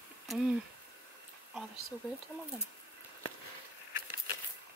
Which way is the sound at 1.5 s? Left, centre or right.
Centre.